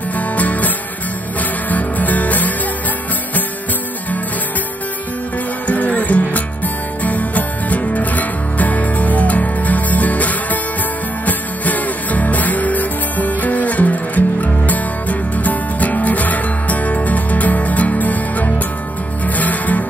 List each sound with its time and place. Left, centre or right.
0.1 s music: left
5.7 s music: left